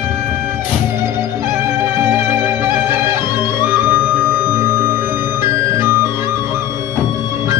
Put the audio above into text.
(no speech)